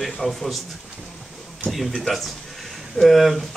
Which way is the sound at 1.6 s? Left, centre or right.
Centre.